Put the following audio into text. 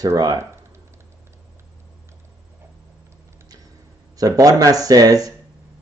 To right. So BODMAS says